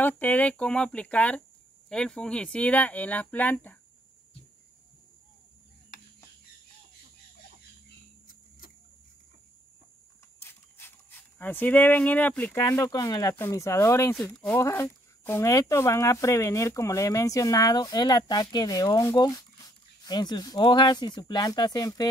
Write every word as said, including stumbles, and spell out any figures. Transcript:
A ustedes cómo aplicar el fungicida en las plantas. Así deben ir aplicando con el atomizador en sus hojas. Con esto van a prevenir, como les he mencionado, el ataque de hongo en sus hojas y su planta se enferma.